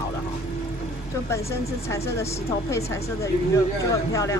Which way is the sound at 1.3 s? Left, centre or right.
Centre.